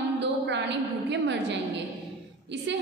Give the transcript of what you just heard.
हम दो प्राणी भूखे मर जाएंगे। इसे।